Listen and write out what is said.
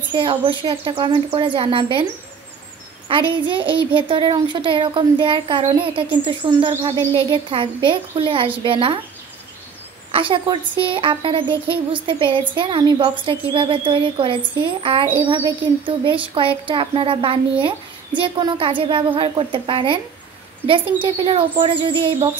অবশ্যই একটা কমেন্ট করে জানাবেন। আর এই যে এই ভেতরের অংশটা এরকম দেওয়ার কারণে এটা কিন্তু সুন্দরভাবে লেগে থাকবে, খুলে আসবে না। আশা করছি আপনারা দেখেই বুঝতে পেরেছেন আমি বক্সটা কিভাবে তৈরি করেছি। আর এভাবে কিন্তু বেশ কয়েকটা আপনারা বানিয়ে যে কোনো কাজে ব্যবহার করতে পারেন। ড্রেসিং টেবিলের ওপরে যদি এই বক্স